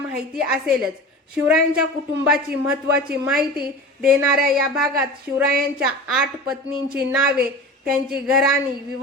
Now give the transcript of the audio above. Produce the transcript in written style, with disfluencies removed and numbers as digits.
माहिती असेलच. शिवरायांच्या कुटुंबाची महत्त्वाची माहिती देणाऱ्या या भागात शिवरायांच्या 8 पत्नींची नावे, त्यांची घराणी,